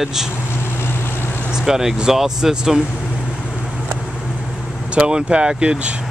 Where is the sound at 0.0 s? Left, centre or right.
Centre.